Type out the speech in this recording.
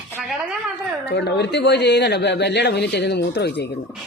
പ്രകടനം മാത്രമേ ഉള്ളൂ. അതുകൊണ്ട് ഒരുത്തി പോയി ചെയ്യുന്നുണ്ട്, ബെല്ലയുടെ മുന്നിൽ ചെന്ന് മൂത്രം ഒഴിച്ചേക്കുന്നു.